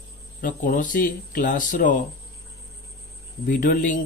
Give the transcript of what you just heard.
କୌଣସି କ୍ଲାସ୍ର video link.